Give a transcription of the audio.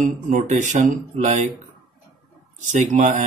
Notation like sigma.